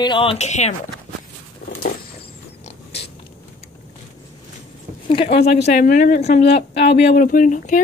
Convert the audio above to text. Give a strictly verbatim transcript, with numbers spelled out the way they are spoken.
On camera. Okay, or like I said, whenever it comes up, I'll be able to put it on camera.